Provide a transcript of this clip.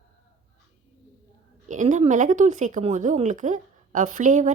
இந்த மிளகுத்தூள் சேர்க்கும் போது உங்களுக்கு ஃப்ளேவர்.